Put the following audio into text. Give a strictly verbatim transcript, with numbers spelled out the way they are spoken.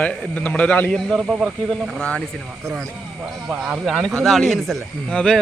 നമ്മുടെ ഒരു അളിയൻ എന്ന് പറയുമ്പോ വർക്ക് ചെയ്തല്ലോ. റാണി സിനിമ. റാണി. റാണി. അത് അളിയൻസ് അല്ലേ? അതെ.